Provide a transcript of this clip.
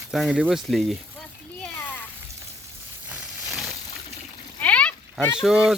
चांगली बसली की. हर्षो.